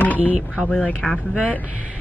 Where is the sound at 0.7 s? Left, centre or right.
Left.